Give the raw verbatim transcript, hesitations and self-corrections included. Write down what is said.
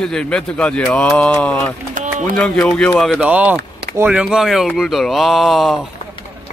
이제 매트까지. 아, 운전 겨우겨우 하겠다. 아, 오늘 영광의 얼굴들. 아.